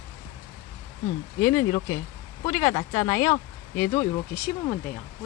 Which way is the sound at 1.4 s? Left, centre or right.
Centre.